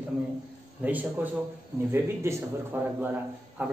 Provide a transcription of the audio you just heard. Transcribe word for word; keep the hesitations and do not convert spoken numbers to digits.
તમે લઈ શકો છો અને વૈવિધ્યસભર ખોરાક દ્વારા આપણે.